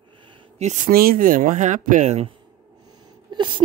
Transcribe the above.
You sneezing. What happened? You